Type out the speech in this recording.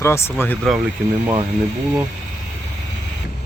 Трасова, гідравліки немає, не було.